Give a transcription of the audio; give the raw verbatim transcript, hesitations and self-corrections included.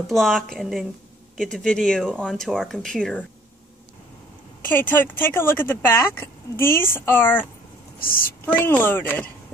Block and then get the video onto our computer. Okay, take a look at the back. These are spring-loaded.